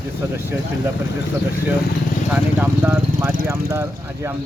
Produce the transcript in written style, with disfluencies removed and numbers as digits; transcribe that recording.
सदस्य, जिल्हा परिषद सदस्य, स्थानिक आमदार, माजी आमदार, आजी आमदार.